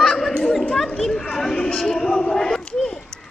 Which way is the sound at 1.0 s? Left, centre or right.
Centre.